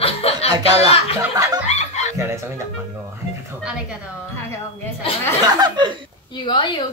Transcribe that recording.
阿吉啦。其實你想講日文嘅喎，ありがとう。ありがとう。係，我唔記得咗。如果要。